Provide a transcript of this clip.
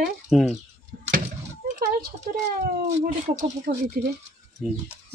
କାଳେ ଛତୁରେ ଗୋଟେ ପୋକ ଫୋକ ହେଇଥିବେ।